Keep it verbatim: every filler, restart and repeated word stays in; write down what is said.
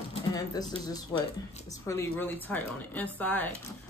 And this is just what it's really, really tight on the inside.